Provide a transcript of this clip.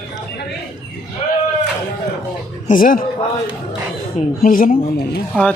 নিছেন? মিলছে না? আচ্ছা।